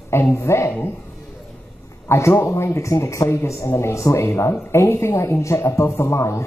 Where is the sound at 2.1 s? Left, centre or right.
Left.